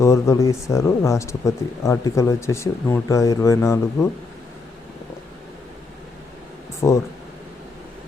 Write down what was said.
ఎవరు తొలగిస్తారు? రాష్ట్రపతి. ఆర్టికల్ వచ్చేసి 124(4).